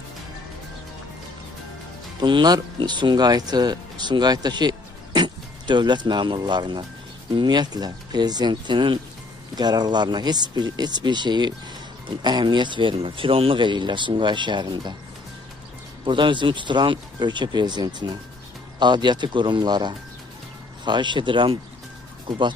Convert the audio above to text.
Bunlar Sumqayıtdakı dövlət məmurlarına, ümumiyyətlə prezidentinin qərarlarına heç bir şeyi əhəmiyyət vermir. Fironluq eləyirlər Sumqayıt şəhərində. Buradan üzümü tuturam ölkə prezidentinə, aidiyyəti qurumlara. Xahiş edirəm Qubad.